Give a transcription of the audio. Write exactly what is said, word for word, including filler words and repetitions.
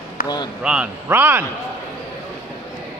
Ron. Ron. Ron!